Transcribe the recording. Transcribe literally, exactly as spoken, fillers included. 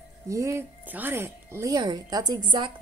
You got it, Leo. That's exactly